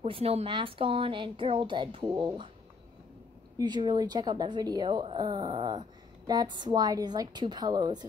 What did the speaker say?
With no mask on and girl Deadpool. You should really check out that video. That's why there's like two pillows.